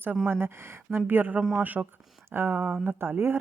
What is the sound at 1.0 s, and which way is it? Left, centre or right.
A woman's voice, right.